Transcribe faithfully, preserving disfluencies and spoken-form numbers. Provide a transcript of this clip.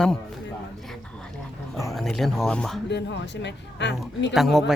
ำอ๋ออันนี้เลื่อนหอมบ่ เรือนหอใช่ไหมอ่ะมีกำหนด ตั้งงบไว้